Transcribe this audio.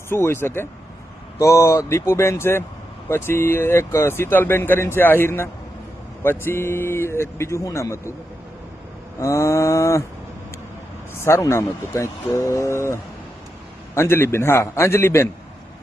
શું હોઈ શકે? તો દીપુબેન છે, પછી એક શીતલબેન કરીને છે આહિરના, પછી એક બીજું શું નામ હતું, સારું નામ હતું કંઈક, અંજલિબેન, હા અંજલિબેન.